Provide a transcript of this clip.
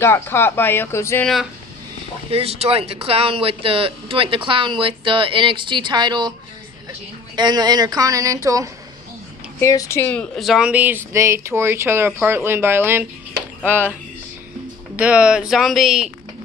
Got caught by Yokozuna. Here's Doink the Clown with the NXT title and the Intercontinental. Here's two zombies. They tore each other apart limb by limb. The zombie